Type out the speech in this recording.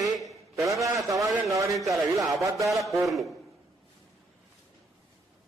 తెలంగాణ సమాజం గమనించాలి, వీళ్ళ అబద్ధాల కోర్లు.